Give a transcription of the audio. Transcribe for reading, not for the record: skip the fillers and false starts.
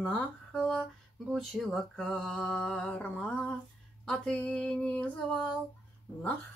Нахлобучила карма, а ты не звал.